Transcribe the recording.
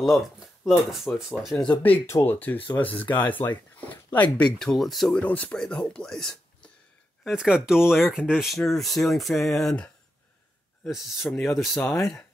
Love the foot flush. And it's a big toilet too, so us as guys like big toilets so we don't spray the whole place. And it's got dual air conditioner, ceiling fan. This is from the other side.